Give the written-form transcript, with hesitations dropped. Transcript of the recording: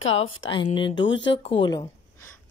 Kauft eine Dose Cola.